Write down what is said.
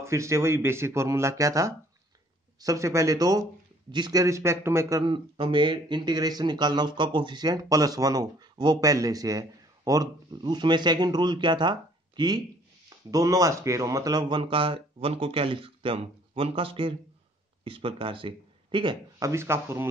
फिर से वही बेसिक फॉर्मूला क्या था, सबसे पहले तो जिसके रिस्पेक्ट में हमें इंटीग्रेशन निकालना उसका कोफिशिएंट +1 हो, वो पहले से है। और उसमें सेकंड रूल क्या था कि दोनों का स्क्वायर हो, मतलब वन को क्या लिख सकते हैं हम, वन का स्क्वायर, इस प्रकार से, ठीक है। अब इसका फॉर्मूला।